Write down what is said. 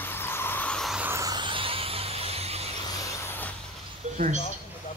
First.